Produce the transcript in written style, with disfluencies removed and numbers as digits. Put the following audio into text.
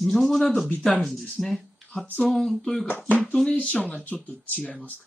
日本語だとビタミンですね。発音というか、イントネーションがちょっと違います。